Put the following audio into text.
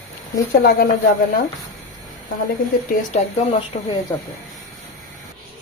নিচে লাগানো যাবে না, তাহলে কিন্তু টেস্ট একদম নষ্ট হয়ে যাবে।